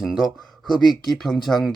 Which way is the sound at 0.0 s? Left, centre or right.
Centre.